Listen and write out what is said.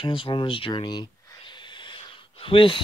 Transformers journey with